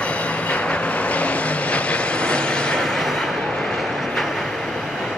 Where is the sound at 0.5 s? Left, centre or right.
Left.